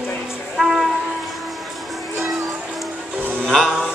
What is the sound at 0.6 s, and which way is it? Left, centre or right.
Music, centre.